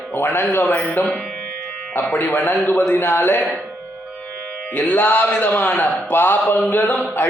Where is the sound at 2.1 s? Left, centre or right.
Left.